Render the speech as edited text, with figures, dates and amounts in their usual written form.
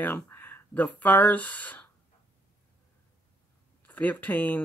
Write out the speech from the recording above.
The first 15